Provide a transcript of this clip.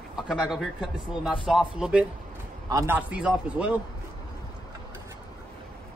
I'll come back over here, cut this little notch off a little bit. I'll notch these off as well.